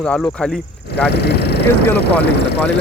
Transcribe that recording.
आलो खाली, गाडी घेतली, लगेच गेलो कॉलेजला. कॉलेजला.